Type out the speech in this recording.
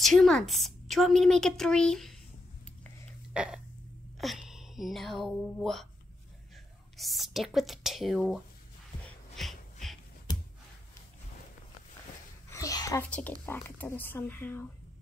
2 months. Do you want me to make it 3? No. Stick with the 2. I have to get back at them somehow.